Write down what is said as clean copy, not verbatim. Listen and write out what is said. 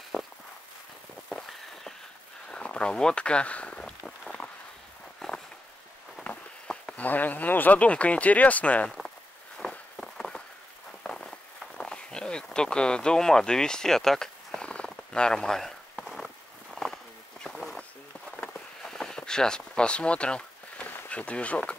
Проводка. Ну, задумка интересная. Только до ума довести, а так нормально. Сейчас посмотрим, что движок.